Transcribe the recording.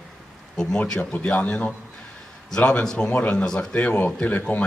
Območja Podjanjeno. Zraven smo morali na zahtevo Telekoma.